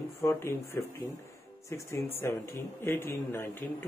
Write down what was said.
14, 15, 16, 17, 18, 19,